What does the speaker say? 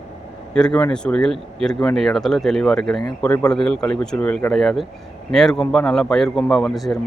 இருக்க வேண்டிய சுழிகள் இருக்க வேண்டிய இடத்துல தெளிவாக இருக்குதுங்க. குறைப்பழுதுகள் கழிவுச் சுழிகள் கிடையாது. நேர் கொம்பாக நல்லா பயிர் கொம்பாக வந்து சேரும்.